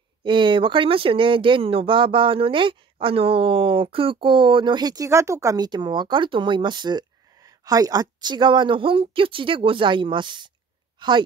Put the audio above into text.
わかりますよね。電のバーバーのね、空港の壁画とか見てもわかると思います。はい、あっち側の本拠地でございます。はい。